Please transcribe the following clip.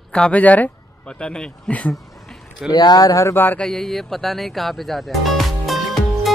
कहाँ पे जा रहे? पता नहीं। यार हर बार का यही है, पता नहीं कहाँ पे जाते हैं।